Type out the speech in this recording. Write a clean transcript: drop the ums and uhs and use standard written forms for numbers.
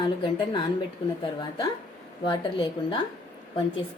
4 గంటలు నానబెట్టుకున్న తర్వాత వాటర్ లేకుండా వంచేసుకో.